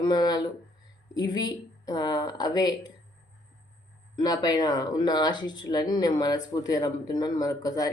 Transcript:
అభిమానాలు ఇవి అవే నా పైన ఉన్న ఆశీస్సులని నేను మనస్ఫూర్తిగా నమ్ముతున్నాను మరొకసారి.